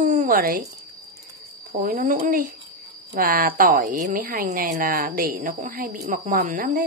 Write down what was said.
Vào đấy, thối nó nũn đi. Và tỏi mấy hành này là để nó cũng hay bị mọc mầm lắm đấy.